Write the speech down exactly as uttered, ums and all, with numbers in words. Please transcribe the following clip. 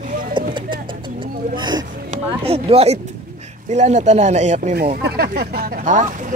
Dwight, pila na tanan na ihap nimo? Ha?